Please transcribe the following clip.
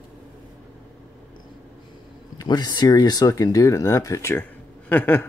What a serious looking dude in that picture.